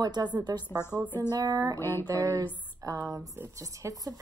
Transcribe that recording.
It doesn't. There's sparkles in there, and there's it just hits of